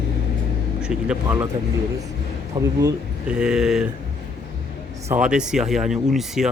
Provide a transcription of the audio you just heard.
Bu şekilde parlatabiliyoruz. Tabi bu sade siyah, yani uni siyah.